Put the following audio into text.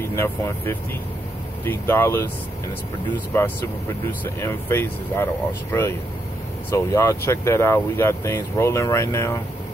F-150, Deek Dollars, and it's produced by super producer M Phases out of Australia. So y'all check that out. We got things rolling right now.